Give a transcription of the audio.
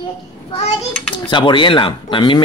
Saboríenla. A mí me